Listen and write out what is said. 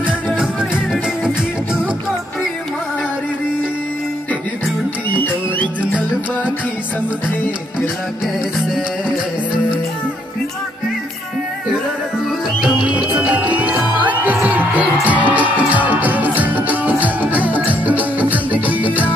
हिरनी की तू कॉपी मार री। तेरी ब्यूटी ओरिजिनल बाकी सब फेक लागे से। तेरा तू लक्ष्मी चंद की रात।